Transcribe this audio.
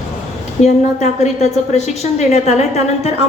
यांना त्याकरिताचं प्रशिक्षण देण्यात आलं आहे. त्यानंतर.